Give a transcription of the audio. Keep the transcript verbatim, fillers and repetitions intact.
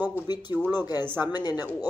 Mogu biti uloge zamenjene u.